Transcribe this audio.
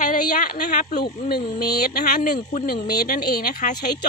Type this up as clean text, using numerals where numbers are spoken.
ระยะนะคะปลูก 1 เมตรนะคะ1คูณ1เมตรนั่นเองนะคะ ใช้จ